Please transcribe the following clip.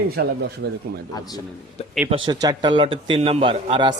ইনশাল্লাহ দর্শক ভাইদের কমাই দেবো। আচ্ছা, তো এই পাশে চারটা লটের 3 নাম্বার আর।